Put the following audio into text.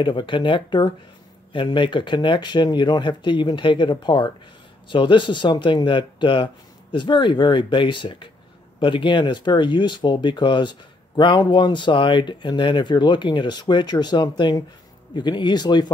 Of a connector and make a connection. You don't have to even take it apart. So this is something that is very, very basic. But again, it's very useful because ground one side, and then if you're looking at a switch or something, you can easily